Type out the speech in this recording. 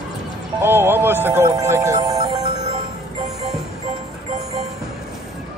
Oh, almost a golden ticket.